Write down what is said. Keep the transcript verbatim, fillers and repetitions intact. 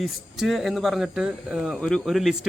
List എന്ന് പറഞ്ഞിട്ട് ഏഹ്, ഒരു ഒരു ലിസ്റ്റ്.